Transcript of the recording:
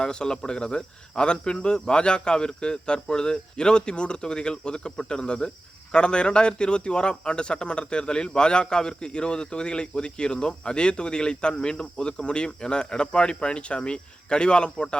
சொல்லப்படுகிறது. அதன் பின்பு பாஜகவிற்கு தற்பொழுது 23 தொகுதிகள் ஒதுக்கப்பட்டிருந்தது. கடந்த 2021ஆம் ஆண்டு சட்டமன்ற தேர்தலில் பாஜகவிற்கு 20 தொகுதிகளை ஒதுக்கியிருந்தோம். அதே தொகுதிகளைத்தான் மீண்டும் ஒதுக்க முடியும் என எடப்பாடி பழனிசாமி கடிவாளம் போட்டார்.